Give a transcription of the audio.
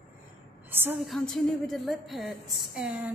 So we continue with the lipids, and